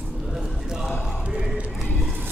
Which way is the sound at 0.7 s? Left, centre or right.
Centre.